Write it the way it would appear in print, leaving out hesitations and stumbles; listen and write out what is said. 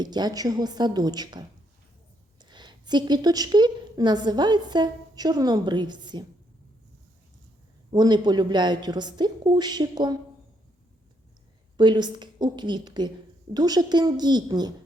Дитячого садочка. Ці квіточки називаються чорнобривці. Вони полюбляють рости кущиком. Пелюстки у квітки дуже тендітні.